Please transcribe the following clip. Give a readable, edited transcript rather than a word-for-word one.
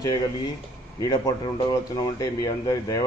చేయగలిగి నీడపట్టు ఉండగలుగుతున్నామంటే మీ అందరి దయ.